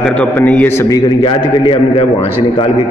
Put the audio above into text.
तो अपन ने ये समीकरण याद कर लिया, हमने कहा वहां से निकाल के।